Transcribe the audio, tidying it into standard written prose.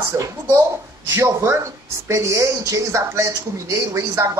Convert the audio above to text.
No gol, Giovani, experiente, ex-Atlético Mineiro, ex-Água